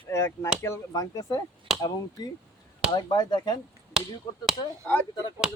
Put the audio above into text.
এক নারকেল ভাঙতেছে এবং কি আরেক ভাই দেখেন ভিডিও করতেছে, এবং কি তারা।